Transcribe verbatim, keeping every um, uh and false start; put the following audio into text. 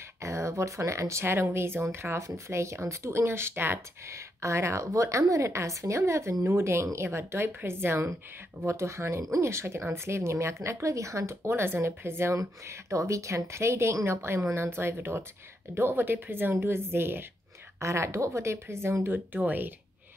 Uh, wat von einer Entscheidung wir sollen treffen, vielleicht uns du in der Stadt, oder wat immer das ist, von dem wir nodenken über die Person, wat du haben einen Unterschied in ons Leben gemerkt. Und ich glaube, wir haben alle so eine Person, da wir können denken auf einmal und dann sagen wir dort, dort, was die Person du seht, oder dort, was die Person du deut.